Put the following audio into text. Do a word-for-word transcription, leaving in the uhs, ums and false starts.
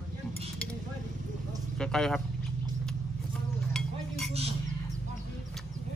ใกล้ๆครับ